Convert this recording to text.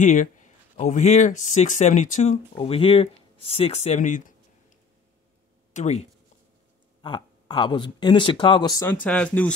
Here, over here, 672. Over here, 673. I was in the Chicago Sun-Times News.